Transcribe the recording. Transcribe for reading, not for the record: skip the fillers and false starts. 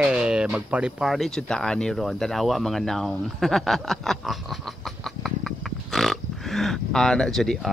Magparty-party jud ta ani ron. Tanawa ang mga naong. Ana jud.